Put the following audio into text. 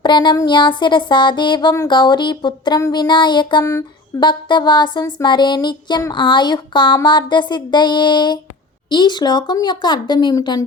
ప్రణమ్య శిరసా దేవం గౌరీపుత్రం వినాయకం భక్తవాసం స్మరే నిత్యం ఆయుః కామార్థ సిద్ధయే. ఈ శ్లోకం యొక్క అర్థం ఏమిటంటే,